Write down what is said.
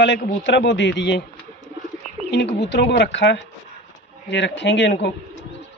वाले कबूतर वो दे दिए, इन कबूतरों को रखा है, ये रखेंगे इनको।